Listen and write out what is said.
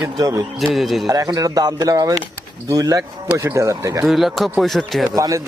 কিনতে হবে। জি জি জি জি। আর এখন এটার দাম দিলাম আমি 2,65,000 টাকা। 2,65,000। পানির।